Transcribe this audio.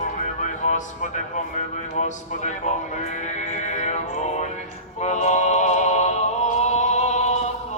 Помилуй, Господи, помилуй, Господи, помилуй.